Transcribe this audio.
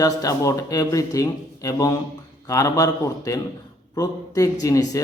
Just about everything, এবং কারবার করতেন প্রত্যেক জিনিসের।